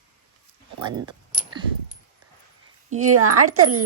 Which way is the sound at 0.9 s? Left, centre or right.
Centre.